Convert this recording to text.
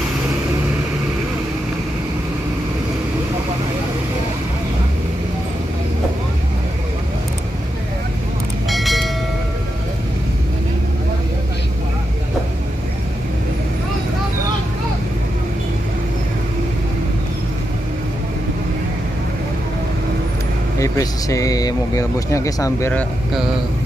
Ini posisi mobil busnya guys hampir ke.